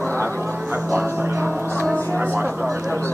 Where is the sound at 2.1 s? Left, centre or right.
Right.